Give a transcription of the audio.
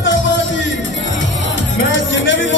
Party. मैं जिन्ने भी।